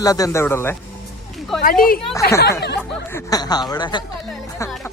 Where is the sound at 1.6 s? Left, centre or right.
Left.